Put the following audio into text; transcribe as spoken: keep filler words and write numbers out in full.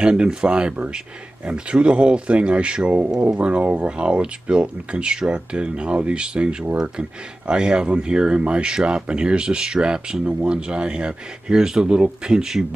Tendon fibers. And through the whole thing I show over and over how it's built and constructed and how these things work. And I have them here in my shop, and here's the straps and the ones I have. Here's the little pinchy